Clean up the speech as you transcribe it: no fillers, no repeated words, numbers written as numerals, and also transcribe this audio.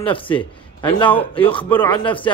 نفسه أنه يخبر عن نفسه.